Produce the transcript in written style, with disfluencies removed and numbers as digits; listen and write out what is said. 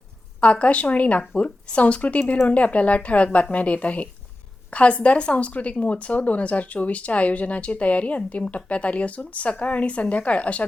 आकाशवाणी नागपूर, संस्कृती भेलोंडे आपल्याला ठळक बातम्या देत आहे. खासदार सांस्कृतिक महोत्सव 2024च्या आयोजनाची तयारी अंतिम टप्प्यात आली असून सकाळ आणि संध्याकाळ अशा.